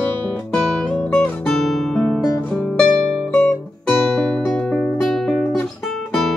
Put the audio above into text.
(no speech)